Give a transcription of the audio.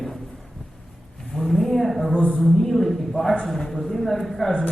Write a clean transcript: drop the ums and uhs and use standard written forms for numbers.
Вони розуміли і бачили, один навіть каже,